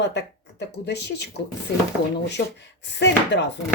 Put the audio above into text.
Таку дощечку силіконову, щоб все відразу.